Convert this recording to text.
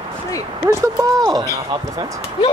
Wait. Where's the ball? Can I not hop the fence? No.